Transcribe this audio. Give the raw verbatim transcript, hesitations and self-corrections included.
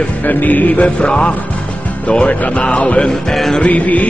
Een nieuwe vracht, door kanalen en rivieren.